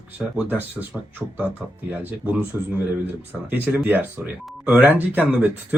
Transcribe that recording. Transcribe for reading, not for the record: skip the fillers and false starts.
O ders çalışmak çok daha tatlı gelecek. Bunun sözünü verebilirim sana. Geçelim diğer soruya. Öğrenciyken nöbet tutuyor